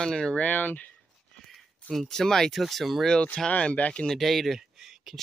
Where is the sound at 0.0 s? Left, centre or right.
Centre.